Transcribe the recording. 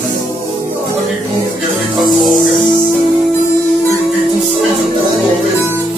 Aleluya, Rita gloria. Bendito sea tu nombre.